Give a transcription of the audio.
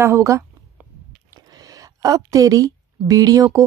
होगा। अब तेरी बीड़ियों को।